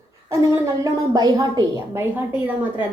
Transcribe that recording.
അത് നിങ്ങൾ നല്ലോണം ബൈ ഹാർട്ട് ചെയ്യുക. ബൈ ഹാർട്ട് ചെയ്താൽ മാത്രമേ.